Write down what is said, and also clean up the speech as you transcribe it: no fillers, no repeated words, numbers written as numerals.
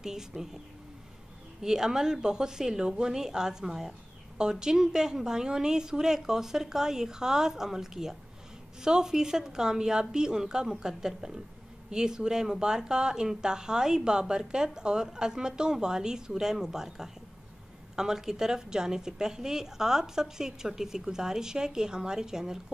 30 में है। ये अमल बहुत से लोगों ने आजमाया और जिन बहन भाइयों ने सूरह कौसर का ये ख़ास अमल किया, 100% कामयाबी उनका मुकद्दर बनी। ये सूरह मुबारक इंतहाई बाबरकत और अज़मतों वाली सूरह मुबारक है। अमल की तरफ जाने से पहले आप सबसे एक छोटी सी गुजारिश है कि हमारे चैनल को।